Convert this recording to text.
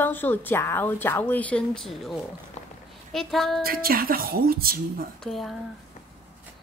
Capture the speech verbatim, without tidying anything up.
双手夹哦，夹卫生纸哦。哎，他他夹的好紧啊！对啊。